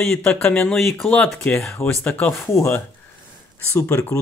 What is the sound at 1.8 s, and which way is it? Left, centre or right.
Speech, left.